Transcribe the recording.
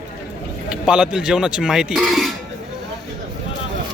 पालातील जेवणाची माहिती.